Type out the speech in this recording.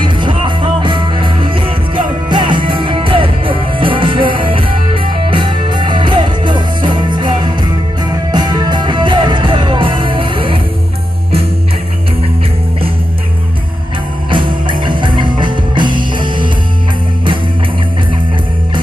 Calm. The years go fast and the dead go so slow. Death go so slow. Death go.